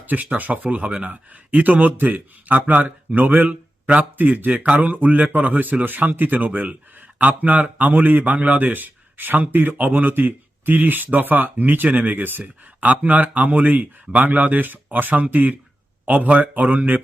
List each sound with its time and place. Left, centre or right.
0.0 s a man's voice: right